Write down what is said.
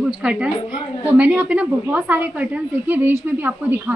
कुछ कर्टन्स। तो मैंने यहाँ पे ना बहुत सारे कर्टन्स देखे, रेंज में भी आपको दिखा।